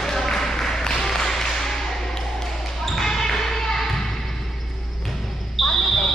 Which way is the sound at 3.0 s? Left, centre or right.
Centre.